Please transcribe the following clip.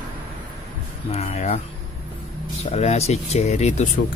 Nah ya, soalnya si Jerry itu suka.